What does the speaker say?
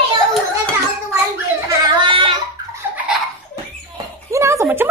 我的枣子玩别跑啊！你俩怎么这么？